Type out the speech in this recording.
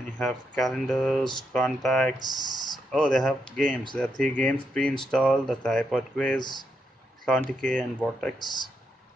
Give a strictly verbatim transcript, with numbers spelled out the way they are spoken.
You have calendars, contacts. Oh, they have games. There are three games pre-installed: the iPod Quiz, Klondike, and Vortex.